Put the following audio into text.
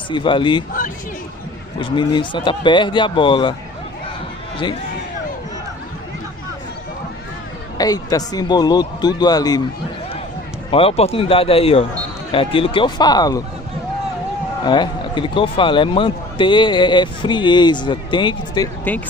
Ali. Os meninos de Santa perdem a bola. Gente. Eita, se embolou tudo ali. Olha a oportunidade aí, ó. É aquilo que eu falo. É aquilo que eu falo. É manter, é frieza. Tem que